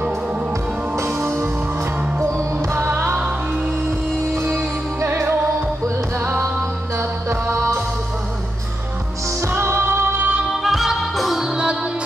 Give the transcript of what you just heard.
Kung bakit ngayon ko lang natagpuan ang isang katulad.